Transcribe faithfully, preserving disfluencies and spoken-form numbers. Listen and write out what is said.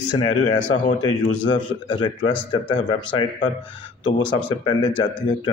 Scenario ऐसा हो कि यूज़र रिक्वेस्ट करता है वेबसाइट पर, तो वो सबसे पहले जाती है।